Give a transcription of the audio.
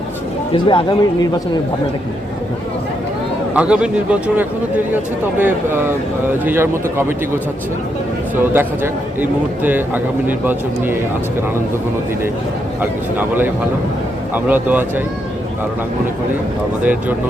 ভাই, আগামী নির্বাচনের ভাবনাটা কি? আগামী নির্বাচন এখনও দেরি আছে, তবে যে যার মতো কমিটি গোছাচ্ছে, সো দেখা যাক। এই মুহূর্তে আগামী নির্বাচন নিয়ে আজকের আনন্দ কোনো দিনে আর কিছু না বলাই ভালো। আমরা দোয়া চাই, কারণ আমি মনে করি আমাদের জন্য।